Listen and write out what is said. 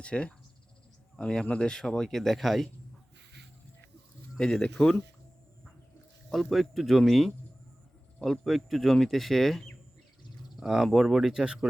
আমি আপনাদের সবাইকে দেখাই। এই যে দেখুন, অল্প একটু জমি, অল্প একটু জমিতে সে বরবটি চাষ করে।